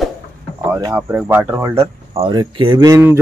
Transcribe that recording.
और यहाँ पर एक वाटर होल्डर और एक केबिन।